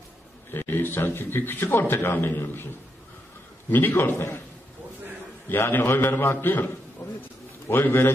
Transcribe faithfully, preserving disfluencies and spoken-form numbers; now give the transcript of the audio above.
E, sen çünkü küçük ortak haline gelmişsin. Minik ortak. Yani oy verme hakkı yok. Oy vere.